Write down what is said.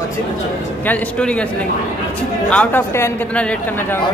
क्या स्टोरी कैसी लगी? आउट ऑफ 10 कितना रेट करना चाहोगे?